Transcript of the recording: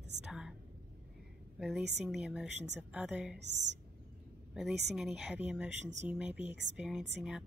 This time. Releasing the emotions of others, releasing any heavy emotions you may be experiencing at